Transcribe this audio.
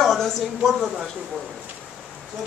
Order saying go to the National Board of. So.